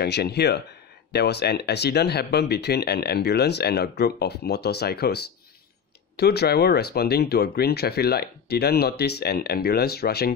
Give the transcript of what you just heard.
Junction here. There was an accident happened between an ambulance and a group of motorcycles. Two drivers responding to a green traffic light didn't notice an ambulance rushing.